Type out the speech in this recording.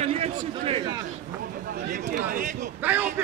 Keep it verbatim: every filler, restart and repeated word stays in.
Jedź szybciej! Daj.